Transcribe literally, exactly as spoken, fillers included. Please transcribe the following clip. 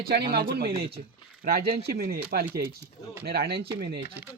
आणि मागून मेणे यायचे, राजांची मेणे पालखी यायची आणि राण्यांची मेणे यायची.